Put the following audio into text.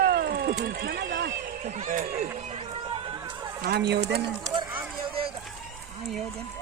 आम येऊ दे ना, आम येऊ दे ना.